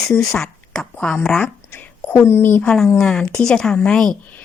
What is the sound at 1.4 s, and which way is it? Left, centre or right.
Speech, left.